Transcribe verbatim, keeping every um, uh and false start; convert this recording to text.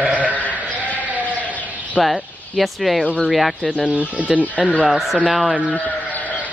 But yesterday I overreacted and it didn't end well, so now I'm